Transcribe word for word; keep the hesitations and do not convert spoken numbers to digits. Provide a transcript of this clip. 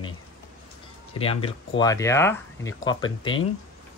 Jadi ambil kuah dia, ini kuah penting.